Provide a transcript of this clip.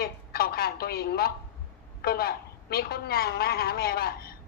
ขเข้าข้างตัวเองบ่ เพิ่นว่ามีคนย่างมาหาแม่ว่า